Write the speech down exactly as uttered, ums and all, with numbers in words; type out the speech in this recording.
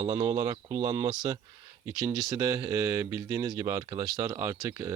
Alanı olarak kullanması. İkincisi de e, bildiğiniz gibi arkadaşlar artık